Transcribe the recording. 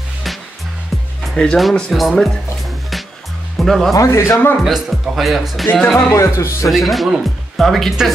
Heyecanlı mısın Muhammed? Bu ne lan? Muhammed, heyecan var mı? Yaslan kafayı yaksan. İlk defa boyatıyorsun saçını. Öne gitme oğlum. Abi gitme.